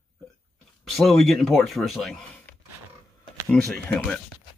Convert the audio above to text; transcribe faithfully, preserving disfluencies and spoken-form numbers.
Slowly getting parts for this thing. Let me see. Hang on a minute.